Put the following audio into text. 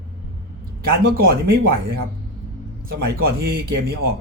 การ์ดเมื่อก่อนนี่ไม่ไหวนะครับ สมัยก่อนที่เกมนี้ออก